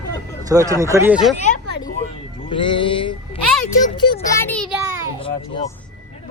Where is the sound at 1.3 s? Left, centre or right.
Left.